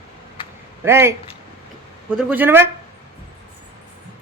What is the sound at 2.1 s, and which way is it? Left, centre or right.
Speech, centre.